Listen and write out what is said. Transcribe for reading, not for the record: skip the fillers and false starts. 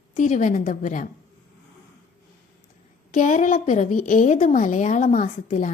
തിരുവനന്തപുരം. കേരളപ്പിറവി ഏത് മലയാള മാസത്തിലാണ്?